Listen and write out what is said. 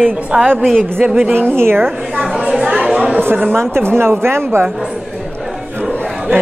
I'll be exhibiting here for the month of November.